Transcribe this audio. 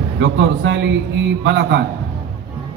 Dr. Sally E. Balatan.